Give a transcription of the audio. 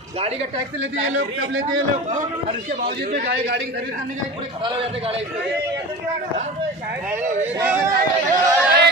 गाड़ी का टैक्स लेते हैं ये लोग, सब लेते हैं लोग, और उसके बावजूद भी गाड़ी की सर्विस करने का पूरी खराब हो जाते गाड़ी।